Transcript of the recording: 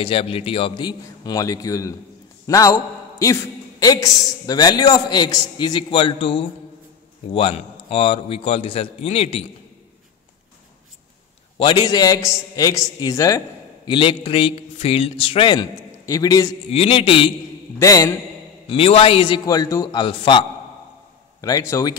Ability of the molecule. Now if x, the value of x is equal to 1, or we call this as unity. What is x? X is a electric field strength. If it is unity, then mu I is equal to alpha, right? So we